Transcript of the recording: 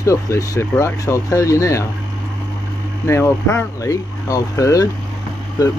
Stuff this Siporax, I'll tell you now. Now apparently I've heard that